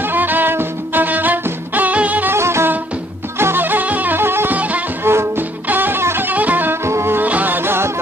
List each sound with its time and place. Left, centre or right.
0.0 s music: right
2.3 s music: right
3.3 s music: right
4.2 s music: right
4.6 s music: right
5.0 s music: right
5.7 s music: right
6.3 s music: right
6.7 s music: right
7.2 s music: right